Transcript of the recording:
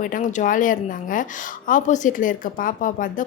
போயிட்டாங்க, ஜாலியாக இருந்தாங்க. ஆப்போசிட்டில் இருக்க பாப்பா பார்த்து.